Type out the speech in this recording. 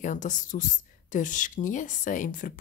Und dass du es darfst geniessen im